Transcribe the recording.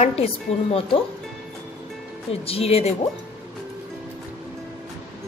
1 teaspoon মতো জিরে দেব।